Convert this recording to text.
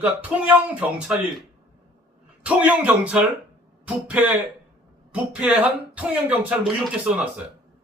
그러니까 통영경찰 부패한 통영경찰 뭐 이렇게 써놨어요.